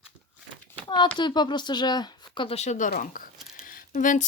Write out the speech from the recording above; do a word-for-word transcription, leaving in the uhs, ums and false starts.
A tu po prostu, że wkłada się do rąk. Więc.